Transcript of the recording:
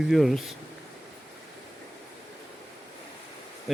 Gidiyoruz.